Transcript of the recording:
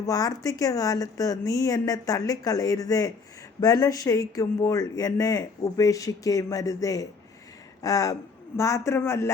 വാർദ്ധക്യകാലത്ത് നീ എന്നെ തള്ളിക്കളയരുതേ, ബലക്ഷയിക്കുമ്പോൾ എന്നെ ഉപേക്ഷിക്കുകയും അരുതേ. മാത്രമല്ല.